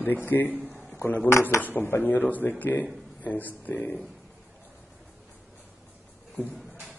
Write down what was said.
De que, con algunos de sus compañeros, de que